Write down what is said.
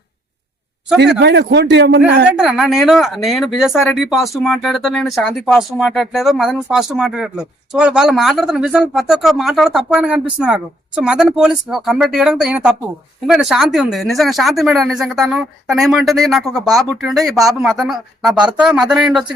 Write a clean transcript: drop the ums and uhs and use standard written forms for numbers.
So దీనిపైన court ఏమన్నా? నేను అదే అంటున్నా, నేను విజయసాయి రెడ్డి పాజిటివ్ మాట్లాడుతా, నేను శాంతికి పాజిటివ్ మాట్లాడట్లేదు, మదన్ పాజిటివ్ మాట్లాడట్లేదు. సో వాళ్ళు మాట్లాడుతున్న విజన్ ప్రతి ఒక్క మాట్లాడ తప్పు అని కనిపిస్తుంది నాకు. So Madan police complete చేయడం ఈయన తప్పు. ఇంకోటి శాంతి ఉంది, నిజంగా శాంతి మేడం నిజంగా తను ఏమంటుంది, నాకు ఒక బాబు పుట్టిండే, ఈ బాబు మదన్, నా భర్త మదన్ అయ్యిండొచ్చు.